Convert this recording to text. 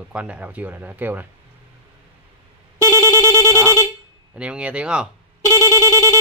Quan đại đảo chiều là nó kêu này. Đó. Anh em nghe tiếng không?